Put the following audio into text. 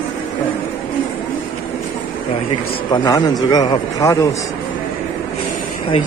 Ja, hier gibt es Bananen, sogar Avocados. Eigentlich